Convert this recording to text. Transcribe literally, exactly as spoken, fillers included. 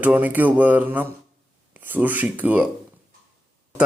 Electronic ഉപകരണം സൂക്ഷിക്കുക.